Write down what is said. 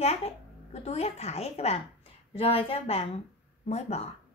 Rác ấy, cái túi rác thải ấy các bạn. Rồi các bạn mới bỏ.